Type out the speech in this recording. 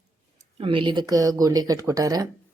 ಆಮೇಲೆ ಇದಕ್ಕೆ ಗೊಂಡೆ ಕಟ್ಕೊಟ್ಟಾರ.